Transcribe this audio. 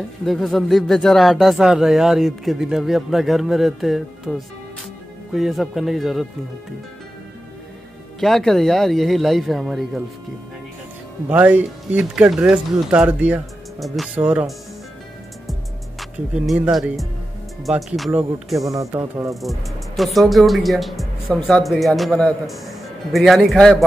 देखो संदीप बेचारा आटा सान रहा है यार ईद के दिन। अभी अपना घर में रहते हैं तो कोई ये सब करने की ज़रूरत नहीं होती। क्या करें यार, यही लाइफ है हमारी गल्फ की। भाई ईद का ड्रेस भी उतार दिया, अभी सो रहा हूँ क्योंकि नींद आ रही है। बाकी ब्लॉग उठ के बनाता हूँ थोड़ा बहुत। तो सो के उठ गया, शमशाद बिरयानी बनाया था, बिरयानी खाए।